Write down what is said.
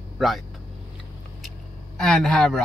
Right. And have